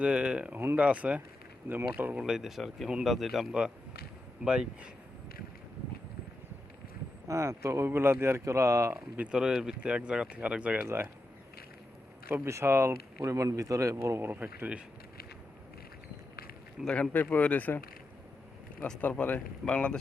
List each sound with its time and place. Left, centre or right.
0.0 s speech: centre
2.1 s speech: centre
4.4 s speech: centre
7.3 s speech: right
9.1 s speech: centre
10.8 s speech: right
12.3 s speech: right
14.3 s speech: centre
16.8 s speech: centre
19.0 s speech: left